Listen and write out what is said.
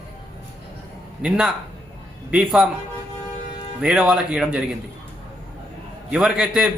నిన్న బీఫామ్ వేరే వాళ్ళకి ఇవ్వడం జరిగింది. ఎవరికైతే